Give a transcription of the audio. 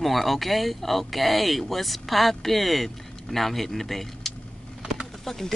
More, okay? Okay, what's poppin'? Now I'm hitting the bay. Motherfucking.